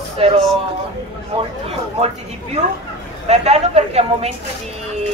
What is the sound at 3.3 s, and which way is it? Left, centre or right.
Speech, right.